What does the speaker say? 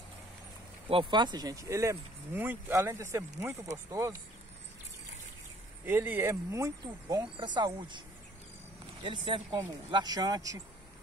O alface, gente, ele é muito, além de ser muito gostoso, ele é muito bom para a saúde. Ele serve como laxante.